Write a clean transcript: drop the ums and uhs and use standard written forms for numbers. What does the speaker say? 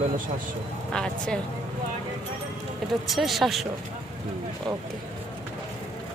হলো 700। আচ্ছা, এটা হচ্ছে 700। ওকে।